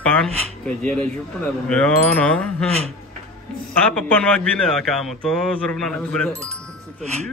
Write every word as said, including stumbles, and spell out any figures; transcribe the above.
Pán. Teď jedeš úplně bomby. Jo, no. Hm. A Papua Nová Gvinea, kámo, to zrovna ne, to bude.